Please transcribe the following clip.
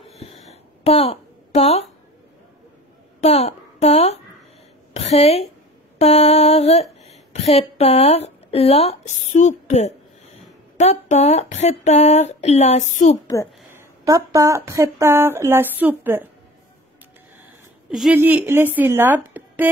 Pa, pa, pa, pa, prépare, prépare la soupe. Papa prépare la soupe. Papa prépare la soupe. Je lis les syllabes.